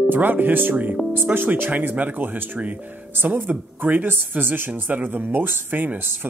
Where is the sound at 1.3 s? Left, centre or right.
Right.